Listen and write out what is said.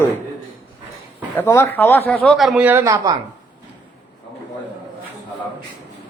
তোমার খাওয়া শেষ হোক আর মুই আরে না পান।